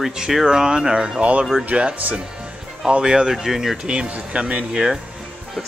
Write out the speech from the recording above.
We cheer on our Oliver Jets and all the other junior teams that come in here. Looks